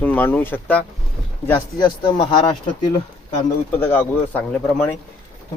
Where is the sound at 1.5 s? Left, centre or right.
Centre.